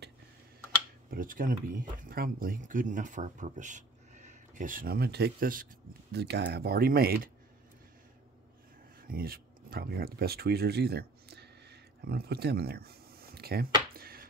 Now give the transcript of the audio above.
But it's going to be probably good enough for our purpose. Okay, so now I'm going to take this, the guy I've already made. These probably aren't the best tweezers either. I'm going to put them in there. Okay.